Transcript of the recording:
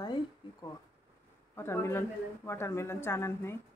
Iko watermelon, watermelon chanani hinwi.